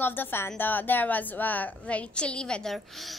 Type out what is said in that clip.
Of the fan, there was very chilly weather.